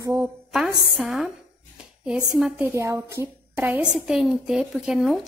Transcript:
Vou passar esse material aqui para esse TNT, porque no